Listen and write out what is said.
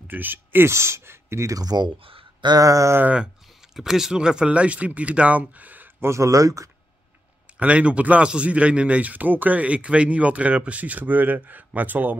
Dus is, in ieder geval. Ik heb gisteren nog even een livestreampje gedaan. Was wel leuk. Alleen op het laatst was iedereen ineens vertrokken. Ik weet niet wat er precies gebeurde. Maar het zal allemaal.